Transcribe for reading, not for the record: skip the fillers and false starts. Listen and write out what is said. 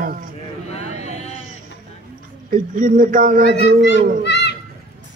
Ikin na kala chu.